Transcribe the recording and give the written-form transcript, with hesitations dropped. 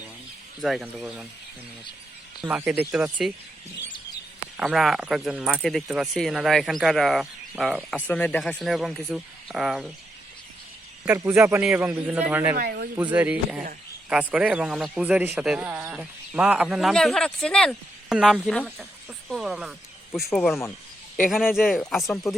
জয়কান্ত বর্মন, ধন্যবাদ। মাকে দেখতে পাচ্ছি আমরা, কয়েকজন মাকে দেখতে পাচ্ছি। এনারা এখানকার আশ্রমের দেখাশোনা এবং কিছু এখানকার পূজা পানি এবং বিভিন্ন ধরনের পূজারি, হ্যাঁ, কাজ করে। এবং আমরা পূজারির সাথে, মা আপনার নাম কি? চেনেন? নাম কি না? পুষ্প বর্মন। পুষ্প বর্মন। এখানে যে আশ্রম।